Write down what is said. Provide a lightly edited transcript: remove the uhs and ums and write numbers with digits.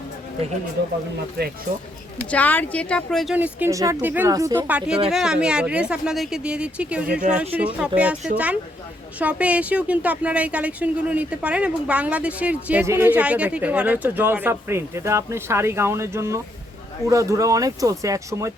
দেখেন, এটাও পাবেন মাত্র 100। যার যেটা প্রয়োজন স্ক্রিনশট দিবেন, দ্রুত পাঠিয়ে দিবেন। আমি অ্যাড্রেস আপনাদেরকে দিয়ে দিচ্ছি। কেউ যদি সরাসরি শপে আসতে চান, শপে এসেও কিন্তু আপনারা এই কালেকশনগুলো নিতে পারেন এবং বাংলাদেশের যে কোনো জায়গা থেকে অর্ডার এটা হচ্ছে জলসা প্রিন্ট। এটা আপনি শাড়ি গাউনের জন্য উড়া ধুরা অনেক চলছে এক সময়।